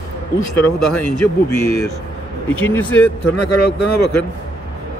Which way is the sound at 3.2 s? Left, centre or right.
Left.